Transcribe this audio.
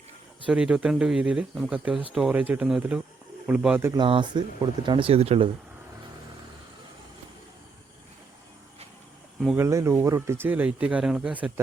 പക്ഷേ ഒരു 22 വീതിയിൽ നമുക്ക് അത്യാവശ്യം സ്റ്റോറേജ് കിട്ടുന്ന വിധത്തിൽ ഉൾഭാഗത്ത് ഗ്ലാസ് കൊടുത്തിട്ടാണ് ചെയ്തിട്ടുള്ളത്. മുകളിൽ ലൂവർ ഒട്ടിച്ച് ലൈറ്റ് കാര്യങ്ങളൊക്കെ സെറ്റ്.